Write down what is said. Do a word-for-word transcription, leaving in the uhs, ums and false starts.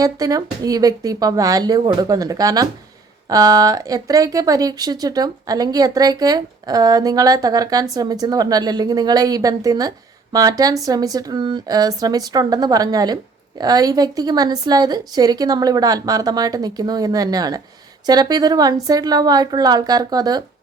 പ്രണയത്തിനും ഈ വ്യക്തി ഇപ്പോൾ വാല്യൂ കൊടുക്കുന്നുണ്ട്. കാരണം എത്രയൊക്കെ പരീക്ഷിച്ചിട്ടും അല്ലെങ്കിൽ എത്രയൊക്കെ നിങ്ങളെ തകർക്കാൻ ശ്രമിച്ചെന്ന് പറഞ്ഞാലും അല്ലെങ്കിൽ നിങ്ങളെ ഈ ബന്ധത്തിൽ നിന്ന് മാറ്റാൻ ശ്രമിച്ചിട്ട് ശ്രമിച്ചിട്ടുണ്ടെന്ന് പറഞ്ഞാലും ഈ വ്യക്തിക്ക് മനസ്സിലായത് ശരിക്കും നമ്മളിവിടെ ആത്മാർത്ഥമായിട്ട് നിൽക്കുന്നു എന്ന് തന്നെയാണ്. ചിലപ്പോൾ ഇതൊരു one side love ആയിട്ടുള്ള ആൾക്കാർക്കും അത്.